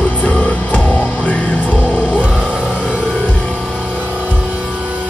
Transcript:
Calmly flowing.